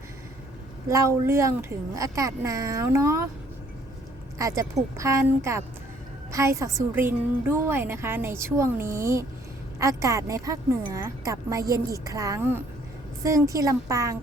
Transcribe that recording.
เล่าเรื่องถึงอากาศหนาวเนาะ อาจจะผูกพันกับ พายศักดิ์สุรินทร์ด้วยนะคะในช่วงนี้ อากาศในภาคเหนือกลับมาเย็นอีกครั้ง ซึ่งที่ลำปาง